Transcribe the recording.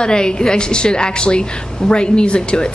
I should actually write music to it.